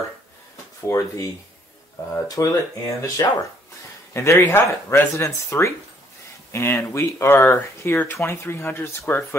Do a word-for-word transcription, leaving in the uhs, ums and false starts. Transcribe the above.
For the uh, toilet and the shower. And there you have it, Residence three. And we are here, twenty-three hundred square foot.